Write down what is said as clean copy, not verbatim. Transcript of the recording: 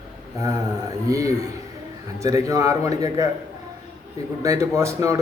ഈ 5:30-ക്കും 6 മണിക്കൊക്കെ ഈ ഗുഡ് നൈറ്റ് പോസ്റ്റിനോട്.